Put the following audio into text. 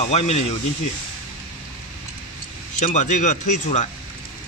把外面的扭进去，先把这个退出来。